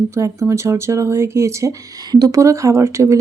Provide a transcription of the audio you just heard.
কিন্তু একদম ঝরঝরা হয়ে গিয়েছে। দুপুরে খাবার টেবিলে।